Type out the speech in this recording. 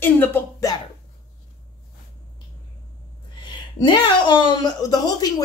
In the book better. Now, the whole thing